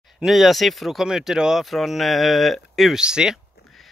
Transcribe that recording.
Nya siffror kom ut idag från UC.